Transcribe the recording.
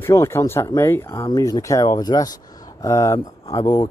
If you want to contact me, I'm using a care of address. I will